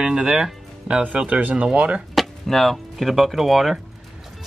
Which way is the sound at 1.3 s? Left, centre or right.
Right.